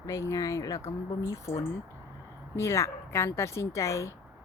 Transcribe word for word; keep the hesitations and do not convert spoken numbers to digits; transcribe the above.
ได้ง่ายแล้วก็มันบ่มีฝน นี่ละการตัดสินใจ